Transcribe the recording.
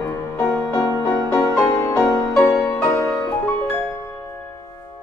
(no speech)